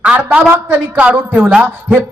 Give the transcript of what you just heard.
अर्धा भाग त्यांनी काढून ठेवला. हे.